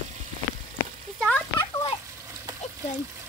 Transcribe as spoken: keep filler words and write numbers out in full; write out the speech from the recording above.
So I'll tackle it. It's good.